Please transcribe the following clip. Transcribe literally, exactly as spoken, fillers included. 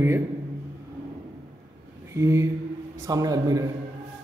है। ये सामने अलमीरा है।